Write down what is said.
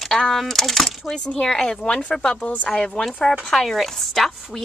I just have toys in here. I have one for Bubbles. I have one for our pirate stuff. We